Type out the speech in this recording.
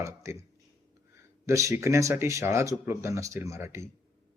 बाळगतील? जर शिकण्यासाठी शाळाच उपलब्ध नसतील मराठी.